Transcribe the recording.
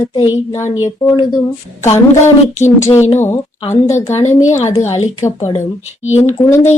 நான் எப்பொழுதும் கண்காணிக்கின்றேனோ அந்த கணமே அது அழிக்கப்படும். என் குழந்தை.